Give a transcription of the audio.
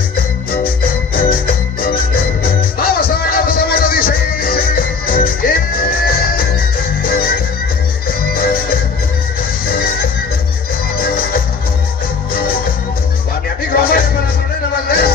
Vamos a bailar, vamos a bailar, dice. Yeah. Para mi amigo Mario, para Lorena Valdés.